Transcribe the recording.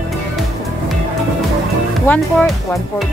1 4 1 4.